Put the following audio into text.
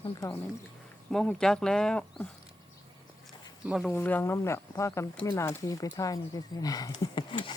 มันเข้านี่บ่ฮู้จักแล้ว บ่รู้เรื่องนำแล้วพากันมีหน้าที่ไปถ่ายนี่ซื่อๆ